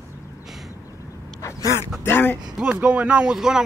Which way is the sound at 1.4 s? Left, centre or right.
Left.